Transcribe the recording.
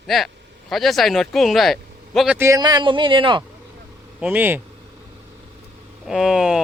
เนี่ยเขาจะใส่หนวดกุ้งด้วย ปกติมันบ่มีนี่เนาะ บ่มี โอ้